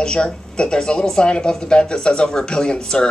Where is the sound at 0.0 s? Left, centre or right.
Left.